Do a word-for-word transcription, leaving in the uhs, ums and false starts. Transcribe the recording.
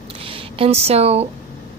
And so